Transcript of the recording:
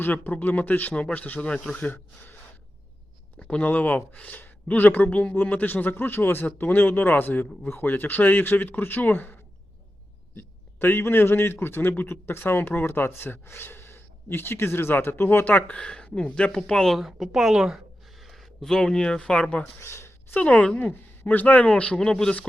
Дуже проблематично, бачите, що навіть трохи поналивав. Дуже проблематично закручувалося, то вони одноразові виходять. Якщо я їх ще відкручу, та і вони вже не відкрутять, вони будуть тут так само провертатися. Їх тільки зрізати. Того так, ну, де попало, попало, зовні фарба. Все одно, ну, ми ж знаємо, що воно буде.